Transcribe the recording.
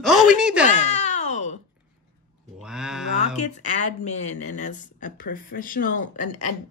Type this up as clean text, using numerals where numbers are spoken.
Oh, we need that. Wow. Wow. Rockets admin, and as a professional, an